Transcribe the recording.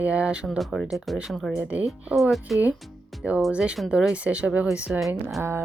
সুন্দর করি ডেকোরেশন করিয়া দেই। অউ আর কি। তো যে সুন্দর অইছে, সবে কইছইন। আর।